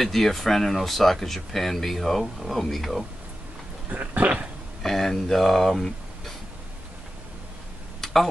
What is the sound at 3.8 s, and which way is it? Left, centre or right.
Dog, right.